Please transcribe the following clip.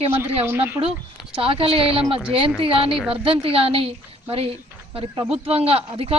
ముఖ్యమంత్రిగా ఉన్నప్పుడు చాకలి ఐలమ్మ జయంతి కానీ వర్ధంతి కానీ మరి ప్రభుత్వంగా అధికార.